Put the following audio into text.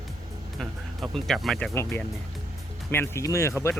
เขาเพิ่งกลับมาจากโรงเรียนเนี่ย แม่นฝีมือเขาเบิด